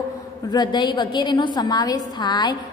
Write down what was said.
હૃદય વગેરેનો સમાવેશ થાય.